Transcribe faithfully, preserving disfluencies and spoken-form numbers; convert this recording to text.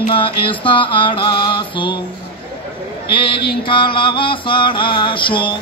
Da ez da arazo, egin kalabazaraso.